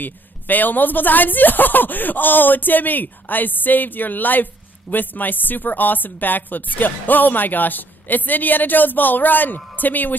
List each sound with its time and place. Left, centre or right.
0.0 s speech: left